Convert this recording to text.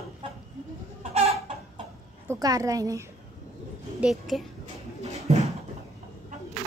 पुकार रहा है इन्हें देख के।